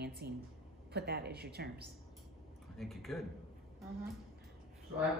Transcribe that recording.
Put that as your terms. I think you could. So I